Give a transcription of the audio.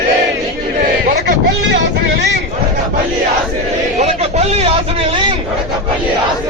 தொடக்க பள்ளி ஆசிரியர்களின், தொடக்க பள்ளி ஆசிரியர்களின்.